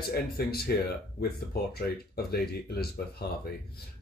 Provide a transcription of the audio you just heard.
Let's end things here with the portrait of Lady Elizabeth Hervey.